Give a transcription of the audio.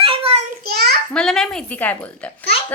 मला नाही माहिती काय बोलतं.